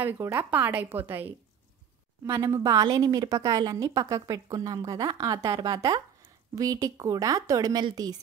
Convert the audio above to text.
అవి కూడా పాడైపోతాయి. మనము బాలేని మిరపకాయలన్నీ పక్కకు పెట్టుకున్నాం కదా, ఆ తర్వాత వీటికి కూడా తొడిమెలు తీసి.